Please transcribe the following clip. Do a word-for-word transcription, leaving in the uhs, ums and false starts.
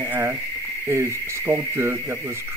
At is sculpture that was